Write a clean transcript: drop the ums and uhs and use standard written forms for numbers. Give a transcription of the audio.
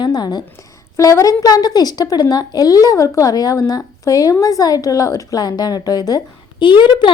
എന്നാണ്. Flowering plant ഒക്കെ ഇഷ്ടപ്പെടുന്ന എല്ലാവർക്കും അറിയാവുന്ന ഫേമസ് ആയിട്ടുള്ള ഒരു പ്ലാന്റാണ് കേട്ടോ ഇത്. ഈ ഒരു